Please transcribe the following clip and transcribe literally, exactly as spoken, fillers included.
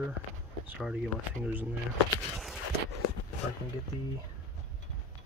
Sorry to get my fingers in there. If I can get the